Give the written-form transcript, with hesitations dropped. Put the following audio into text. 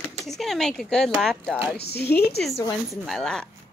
She's gonna make a good lap dog. She just wants in my lap.